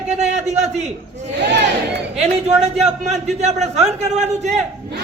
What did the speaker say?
કે નહીં આદિવાસી? એની જોડે જે અપમાન થયું તે આપણે સહન કરવાનું છે?